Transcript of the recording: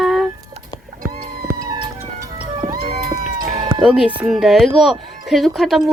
여기 있습니다. 이거 계속 하다 보면.